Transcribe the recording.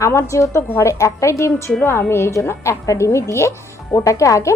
আমার যেহেতু ঘরে একটাই ডিম ছিল, আমি এই জন্য একটা ডিমই দিয়ে ওটাকে আগে